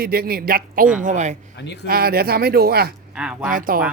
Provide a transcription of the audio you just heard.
Deck นี่ยัดตุ้มเข้าไป อันนี้คือ เดี๋ยวทำให้ดูอ่ะ วาง ไงต่อ วาง